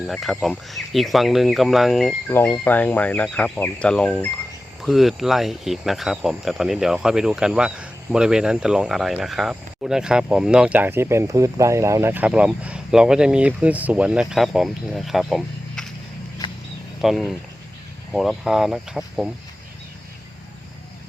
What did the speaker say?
นะครับผมอีกฝั่งหนึ่งกำลังลงแปลงใหม่นะครับ ผมจะลง พืชไร่อีกนะครับผมแต่ตอนนี้เดี๋ยวเราค่อยไปดูกันว่าบริเวณนั้นจะลงอะไรนะครับนะครับผมนอกจากที่เป็นพืชไร่แล้วนะครับเราก็จะมีพืชสวนนะครับผมนะครับผม ต้น โหระพานะครับผม